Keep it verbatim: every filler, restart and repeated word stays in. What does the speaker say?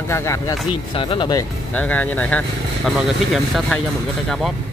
Ga gạt ga zin xài rất là bền. Đấy, ga như này ha. Còn mọi người thích thì em sẽ thay cho một cái tay ga bóp.